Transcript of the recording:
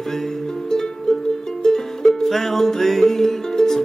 Frère André.